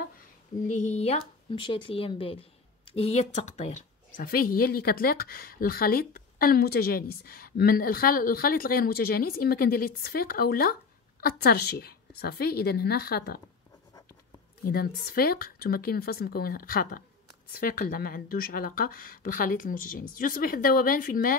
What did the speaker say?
اللي هي مشات ليا من بالي، هي التقطير. صافي، هي اللي كتليق الخليط المتجانس. من الخليط الغير متجانس اما كندير ليه التصفيق أو لا الترشيح. صافي، إذا هنا خطأ. إذا التصفيق ثم كاين فصل مكون خطأ. التصفيق لا، ما عندوش علاقة بالخليط المتجانس. يصبح الذوبان في الماء.